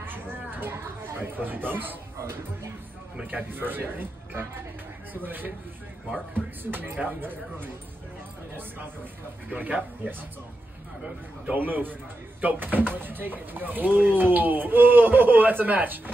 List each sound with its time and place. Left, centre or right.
0.0 s a sound: right
1.2 s speech: right
3.3 s speech: right
11.4 s speech: right